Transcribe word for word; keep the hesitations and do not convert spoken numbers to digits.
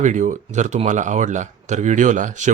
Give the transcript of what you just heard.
Video जर तुम्हाला आवडला तर व्हिडिओला शेवट.